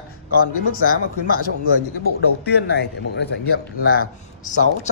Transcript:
Còn cái mức giá mà khuyến mại cho mọi người những cái bộ đầu tiên này để mọi người trải nghiệm là 600.